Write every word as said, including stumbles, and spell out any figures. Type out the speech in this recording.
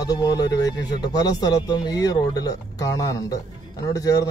അതുപോലെ ഒരു waiting shed പല സ്ഥലത്തും ഈ റോഡിൽ കാണാനുണ്ട്. അതിനോട് ചേർന്ന്.